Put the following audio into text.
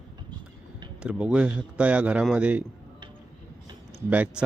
तर बघू शकता, या घरामध्ये बॅकचा.